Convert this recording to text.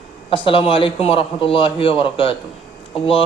আসসালামু আলাইকুম রহমতুল্লাহি ওবরাকাতুহু।